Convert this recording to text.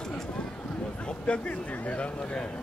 800円っていう値段がね。